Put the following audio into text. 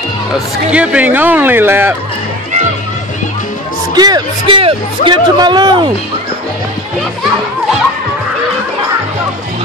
A skipping only lap. Skip, skip, skip to my Lou.